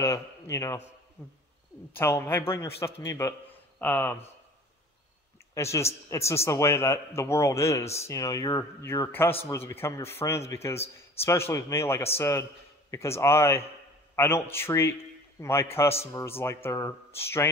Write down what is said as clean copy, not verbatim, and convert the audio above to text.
to tell them, hey, bring your stuff to me. But it's just the way that the world is. You know, your customers become your friends because, especially with me, like I said, because I don't treat my customers like they're strangers.